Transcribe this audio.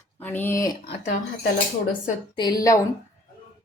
आणि आता हाताला थोडंसं तेल लावून.